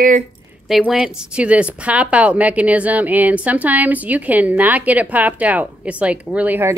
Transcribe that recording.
They went to this pop out mechanism, and sometimes you cannot get it popped out. It's like really hard.